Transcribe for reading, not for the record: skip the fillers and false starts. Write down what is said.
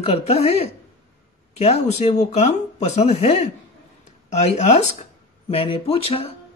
करता है? क्या उसे वो काम पसंद है? I asked, मैंने पूछा।